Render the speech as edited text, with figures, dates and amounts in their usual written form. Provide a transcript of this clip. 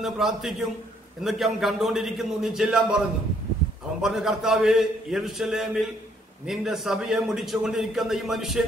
പ്രാർത്ഥിക്കും എന്നൊക്കെ അവൻ കണ്ടുകൊണ്ടിരിക്കുന്നു. നീ ചെല്ലാൻ പറഞ്ഞു. അവൻ പറഞ്ഞു, കർത്താവേ, യെരൂശലേമിൽ നിന്റെ സഭയെ മുടിച്ചുകൊണ്ടിരിക്കുന്ന ഈ മനുഷ്യൻ.